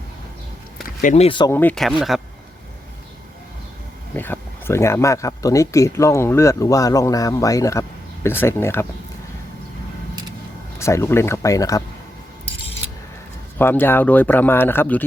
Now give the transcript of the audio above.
เป็นมีดทรงมีดแคมป์นะครับ นี่ครับ สวยงามมากครับ ตัวนี้กรีดร่องเลือดหรือว่าร่องน้ำไว้นะครับ เป็นเส้นเนี่ยครับ ใส่ลูกเล่นเข้าไปนะครับ ความยาวโดยประมาณนะครับอยู่ที่